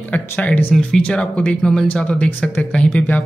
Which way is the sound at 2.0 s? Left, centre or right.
Left.